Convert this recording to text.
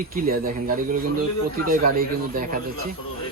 Clear. দেখেন গাড়িগুলো কিন্তু প্রতিটা গাড়ি কিন্তু দেখা যাচ্ছে।